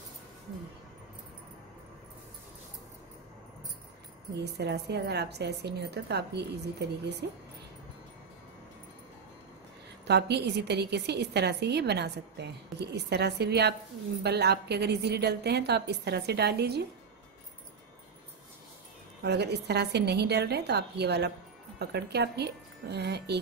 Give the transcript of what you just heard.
ये इस तरह से, अगर आपसे ऐसे नहीं होता तो आप ये इजी तरीके से इस तरह से ये बना सकते हैं। देखिए इस तरह से भी आप बल आपके अगर इजीली डलते हैं तो आप इस तरह से डाल लीजिए, और अगर इस तरह से नहीं डल रहे तो आप ये वाला पकड़ के आप ये एक।